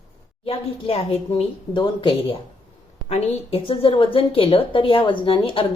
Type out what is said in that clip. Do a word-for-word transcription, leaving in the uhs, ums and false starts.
या घेतल्या आहेत मी दोन कैऱ्या आणि याचं जर वजन केलं तर या वजनाने अर्धा.